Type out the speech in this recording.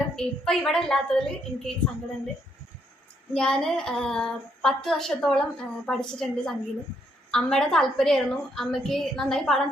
ഇപ്പം ഇവിടെ ഇല്ലാത്തതിൽ എനിക്ക് സങ്കടമുണ്ട്. ഞാൻ 10 വർഷത്തോളം പഠിച്ചിട്ടുണ്ട് സംഗീതം. അമ്മയുടെ താല്പര്യമായിരുന്നു. അമ്മയ്ക്ക് നന്നായി പാടാൻ.